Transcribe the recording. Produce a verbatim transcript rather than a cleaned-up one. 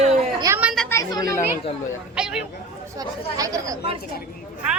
या मंदाताई सोनवणे. चाललो. सॉरी, काय कर गं?